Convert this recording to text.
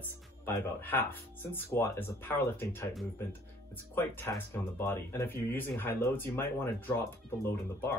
By about half. Since squat is a powerlifting type movement, it's quite taxing on the body. And if you're using high loads, you might want to drop the load on the bar.